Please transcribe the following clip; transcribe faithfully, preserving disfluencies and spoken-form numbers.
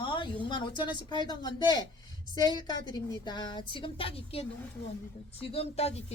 육만 오천 원씩 팔던 건데 세일가 드립니다. 지금 딱 입기에 너무 좋아 언니들. 지금 딱 입기.